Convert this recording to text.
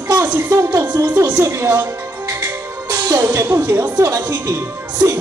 那是总督主主性命，高见不行，煞来去治。是。